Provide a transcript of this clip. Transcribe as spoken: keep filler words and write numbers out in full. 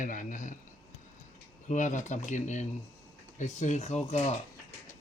หลานนะฮะ หรือว่าเราทำกินเอง ไปซื้อเขาก็